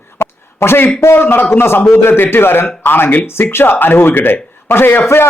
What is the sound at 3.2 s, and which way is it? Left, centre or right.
A man's voice, left.